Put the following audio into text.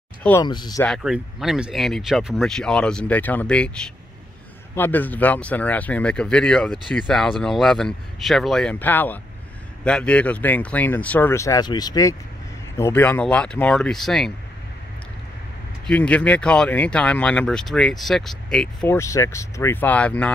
Hello, Mrs. Zachary. My name is Andy Chubb from Ritchey Autos in Daytona Beach. My Business Development Center asked me to make a video of the 2011 Chevrolet Impala. That vehicle is being cleaned and serviced as we speak and will be on the lot tomorrow to be seen. You can give me a call at any time. My number is 386-846-3599.